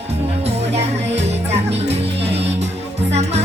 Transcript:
ผู้ใดจะมี เสมอ